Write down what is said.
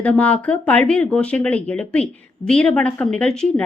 விதமாக பல்வேறு கோஷங்களை எழுப்பி வீர வணக்கம் நிகழ்ச்சி.